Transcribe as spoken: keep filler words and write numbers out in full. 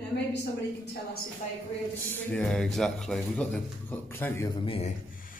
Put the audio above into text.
You know, maybe somebody can tell us if they agree or disagree. Yeah, exactly. We've got the, we've got plenty of them here.